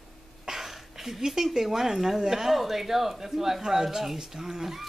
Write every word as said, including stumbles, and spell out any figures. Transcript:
Do you think they want to know that? No, they don't. That's why I brought it up. Oh, geez, Donna.